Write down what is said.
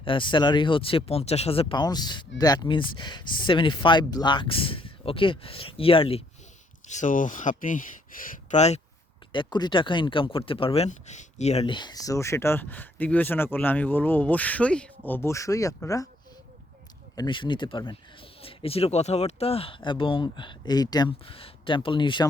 Salary হচ্ছে 50,000 pounds, that means 75 lakhs, okay, yearly. So আপনি প্রায় 1 কোটি টাকা ইনকাম করতে পারবেন ইয়ারলি। সো সেটা দিক বিবেচনা করলে আমি বলবো অবশ্যই অবশ্যই আপনারা অ্যাডমিশন নিতে পারবেন। এই ছিল কথাবার্তা এবং এই টেম্পল নিউশাম।